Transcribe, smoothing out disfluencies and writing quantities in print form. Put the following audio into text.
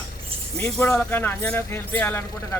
మీకు కూడా వాళ్ళకైనా అంజనకు హెల్ప్ చేయాలనుకుంటే.